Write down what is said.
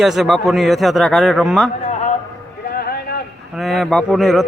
છે બાપુની રથયાત્રા કાર્યક્રમમાં અને બાપુની રથ.